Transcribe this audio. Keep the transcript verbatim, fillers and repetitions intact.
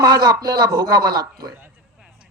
आज आपल्याला भोगावा लागतोय.